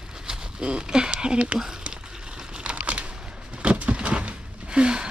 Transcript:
Aray ko.